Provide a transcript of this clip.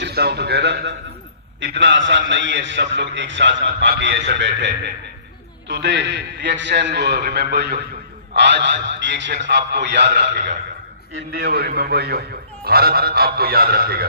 Sit down together. इतना आसान नहीं है सब लोग एक साथ आके ऐसे बैठे हैं। Today, DXN will remember you. आज DXN आपको याद रखेगा। India will remember you. Bharat आपको याद रखेगा।